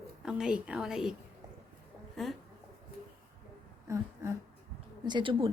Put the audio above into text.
เอาไงอีก เอาอะไรอีก ฮะ เอา มันเช็ดจุบุ